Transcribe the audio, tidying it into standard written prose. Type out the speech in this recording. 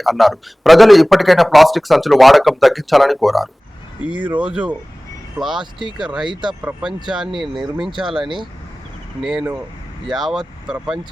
అన్నారు. ప్రజలు ఇప్పటికైనా ప్లాస్టిక్ సంచులు వాడకం తగ్గించాలని కోరారు. ఈరోజు ప్లాస్టిక్ రహిత ప్రపంచాన్ని నిర్మించాలని నేను యావత్ ప్రపంచ.